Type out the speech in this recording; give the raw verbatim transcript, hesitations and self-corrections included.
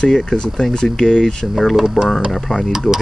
See it because the thing's engaged and they're a little burned. I probably need to go ahead.